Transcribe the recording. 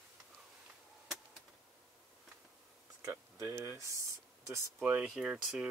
It's got this display here too.